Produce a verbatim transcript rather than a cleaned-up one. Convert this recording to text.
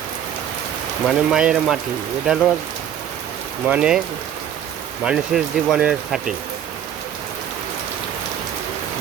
মানে মায়ের মাটি, এটা হলো মানে মানুষের জীবনের সাথে।